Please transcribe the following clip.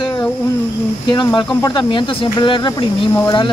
Tiene un mal comportamiento, siempre le reprimimos, ¿verdad?